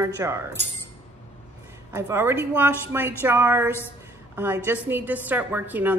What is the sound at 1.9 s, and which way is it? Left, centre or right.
A woman's voice, centre.